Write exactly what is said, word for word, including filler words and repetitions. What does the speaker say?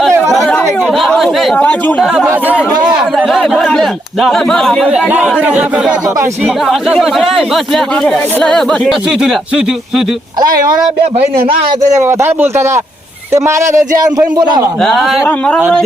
બસ, બસ, બસ, શું થયું લ્યા? શું થયું? શું થયું? અલા, એવાના બે ભાઈ નેના આયા તો વધારે બોલતા હતા, તે મારા રજે આમ ફરીને બોલાવા. મારા.